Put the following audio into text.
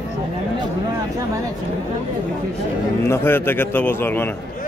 Nihoyatda katta bozor mana.